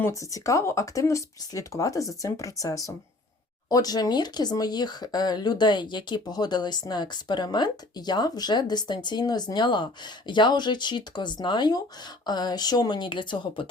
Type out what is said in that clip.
Це цікаво, активно слідкувати за цим процесом. Отже, мірки з моїх людей, які погодились на експеримент, я вже дистанційно зняла. Я вже чітко знаю, що мені для цього потрібно.